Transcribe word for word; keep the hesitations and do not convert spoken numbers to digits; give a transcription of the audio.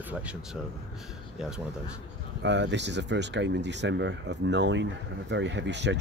Deflection. So yeah, it's one of those. Uh, this is the first game in December of nine, a very heavy schedule.